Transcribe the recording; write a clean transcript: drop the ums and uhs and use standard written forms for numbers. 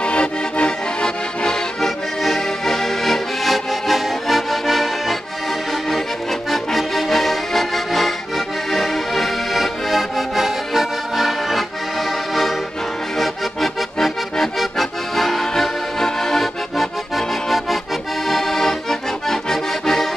(no speech)